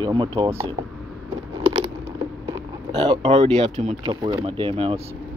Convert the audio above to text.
I'm gonna toss it. I already have too much Tupperware at my damn house.